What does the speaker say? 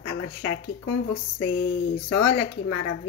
Pra lanchar aqui com vocês. Olha que maravilha.